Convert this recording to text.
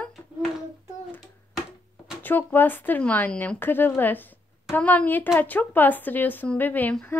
Unuttum. Çok bastırma annem, kırılır. Tamam yeter, çok bastırıyorsun bebeğim.